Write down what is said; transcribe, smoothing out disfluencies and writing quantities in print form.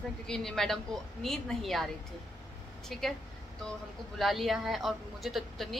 क्योंकि मैडम को नींद नहीं आ रही थी, ठीक है, तो हमको बुला लिया है। और मुझे तो इतनी